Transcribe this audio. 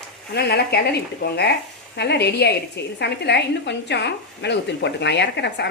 அதனால் நல்லா கிளறி விட்டுக்கோங்க. நல்லா ரெடி ஆகிடுச்சு. இந்த சமயத்தில் இன்னும் கொஞ்சம் மிளகுத்தூள் போட்டுக்கலாம். இறக்குற.